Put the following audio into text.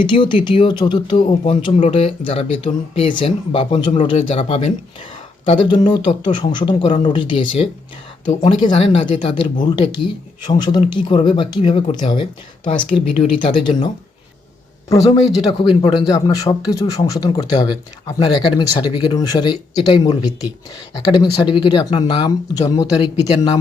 দ্বিতীয়, তৃতীয়, চতুর্থ ও পঞ্চম লটে যারা বেতন পেয়েছেন বা পঞ্চম লটে যারা পাবেন, তাদের জন্য তথ্য সংশোধন করার নোটিশ দিয়েছে। তো অনেকে জানেন না যে তাদের ভুলটা কি, সংশোধন কি করবে বা কীভাবে করতে হবে। তো আজকের ভিডিওটি তাদের জন্য। প্রথমেই যেটা খুব ইম্পর্টেন্ট যে আপনার সব কিছু সংশোধন করতে হবে আপনার একাডেমিক সার্টিফিকেট অনুসারে, এটাই মূল ভিত্তি। একাডেমিক সার্টিফিকেটে আপনার নাম, জন্ম তারিখ, পিতার নাম।